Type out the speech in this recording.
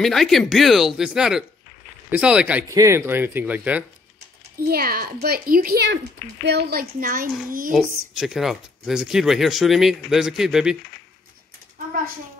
I mean, I can build. It's not like I can't or anything like that. Yeah, but you can't build like 9 E's. Oh, check it out. There's a kid right here shooting me. There's a kid, baby. I'm rushing.